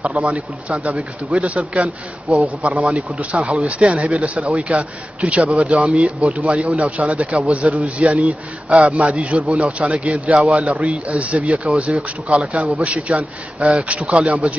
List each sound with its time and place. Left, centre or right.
0.1 s speech: right